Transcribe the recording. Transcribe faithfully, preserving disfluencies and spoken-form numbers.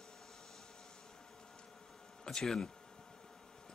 เชิญ